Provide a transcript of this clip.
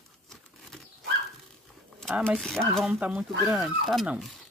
Ah, mas esse carvão não tá muito grande. Tá não.